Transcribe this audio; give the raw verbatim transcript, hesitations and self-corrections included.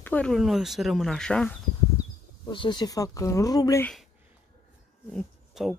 Părul nu o să rămână așa. O să se facă în ruble. Sau.